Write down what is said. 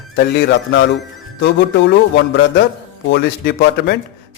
తల్లి రత్నాలు, తోబుట్టువులు 1 brother, police department.